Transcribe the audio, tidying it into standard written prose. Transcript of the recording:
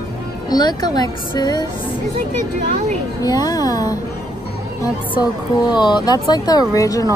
Look, Alexis. It's like the drawing. Yeah. That's so cool. That's like the original.